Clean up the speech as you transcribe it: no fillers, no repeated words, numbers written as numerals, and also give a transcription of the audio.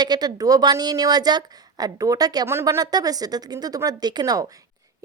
একটা ডো বানিয়ে নেওয়া যাক। আর ডোটা কেমন বানাতে হবে সেটা কিন্তু তোমরা দেখে নাও।